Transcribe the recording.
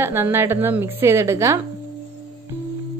നന്നായിട്ടൊന്ന് മിക്സ് ചെയ്തെടുക്കാം.